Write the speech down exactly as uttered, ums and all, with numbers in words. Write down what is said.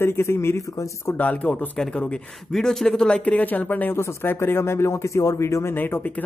तरीके से ही मेरी फ्रीक्वेंसीज को डाल के ऑटो स्कैन करोगे। वीडियो अच्छी लगे तो लाइक करिएगा, चैनल पर नहीं हो तो सब्सक्राइब करिएगा। मैं मिलूंगा किसी और वीडियो में नए टॉपिक के साथ।